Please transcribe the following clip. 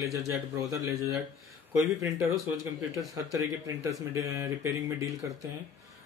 LaserJet, Brother LaserJet, कोई भी printer हो, सूरज कंप्यूटर्स हर तरह के प्रिंटर्स में रिपेयरिंग में डील करते हैं।